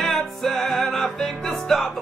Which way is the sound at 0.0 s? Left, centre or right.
Centre.